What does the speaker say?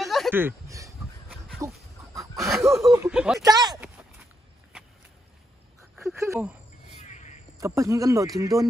Ka pahnih kan hlawhtling dawn.